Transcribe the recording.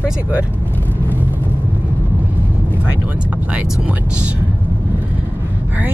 Pretty good if I don't apply too much. All right.